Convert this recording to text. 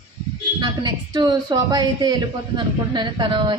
నాకు నెక్స్ట్ శోభ అయితే వెళ్ళిపోతుంది అనుకుంటున్నాను. తను.